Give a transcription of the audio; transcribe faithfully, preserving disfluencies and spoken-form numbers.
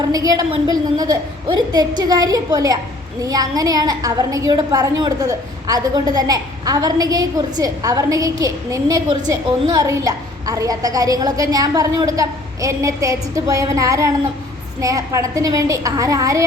അവർണികയുടെ മുൻപിൽ നിന്നത് ഒരു തെറ്റുകാരിയെ പോലെയാ. നീ അങ്ങനെയാണ് അവർണികയോട് പറഞ്ഞു കൊടുത്തത്. അതുകൊണ്ട് തന്നെ അവർണികയെക്കുറിച്ച്, അവർണികയ്ക്ക് നിന്നെക്കുറിച്ച് ഒന്നും അറിയില്ല. അറിയാത്ത കാര്യങ്ങളൊക്കെ ഞാൻ പറഞ്ഞു കൊടുക്കാം. എന്നെ തേച്ചിട്ട് പോയവൻ ആരാണെന്നും സ്നേഹ പണത്തിന് വേണ്ടി ആരാരെ.